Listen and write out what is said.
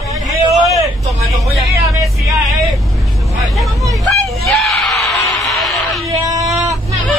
仲係做乜嘢啊？咩事啊你？係啊！